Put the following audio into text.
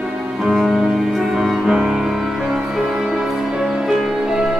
(no speech)